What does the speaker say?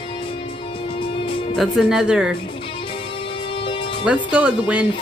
That's another. Let's go with wind.